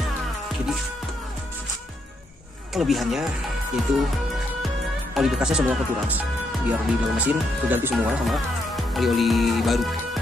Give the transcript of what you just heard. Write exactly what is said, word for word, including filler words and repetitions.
Jadi kelebihannya yaitu oli bekasnya semua kekuras, biar di dalam mesin keganti semua sama oli-oli baru.